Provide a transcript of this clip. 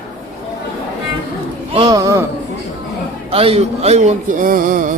I want.